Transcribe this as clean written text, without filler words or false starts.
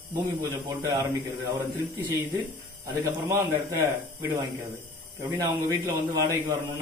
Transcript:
பூமி பூஜை போட்டு ஆரம்பிக்கிறது, அவரை திருப்தி செய்து அதுக்கப்புறமா அந்த இடத்த வீடு வாங்கிக்கிறது. எப்படி நான் உங்க வீட்டில் வந்து வாடகைக்கு வரணும்னா.